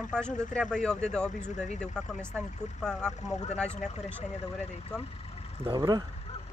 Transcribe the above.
Pažnju da treba i ovde da obiđu, da vide u kakvom je stanju put, pa ako mogu da nađu neko rešenje da urede i to. Dobro.